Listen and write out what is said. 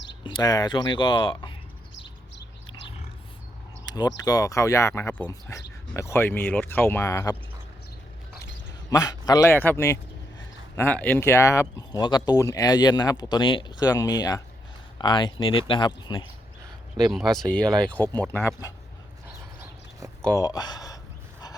แต่ช่วงนี้ก็ รถก็เข้ายากนะครับผม ไม่ค่อยมีรถเข้ามาครับ มาคันแรกครับนี่ นะฮะ NKR ครับ หัวการ์ตูนแอร์เย็นนะครับ ตัวนี้เครื่องมีอ่ะ ไอนิดๆนะครับนี่ เล่มภาษีอะไรครบหมดนะครับ ก็